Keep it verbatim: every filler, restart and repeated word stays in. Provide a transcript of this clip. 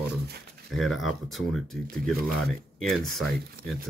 I had an opportunity to get a lot of insight into